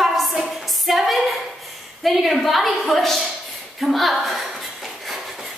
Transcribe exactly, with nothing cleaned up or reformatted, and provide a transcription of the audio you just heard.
Five, six, seven. Then you're gonna body push, come up.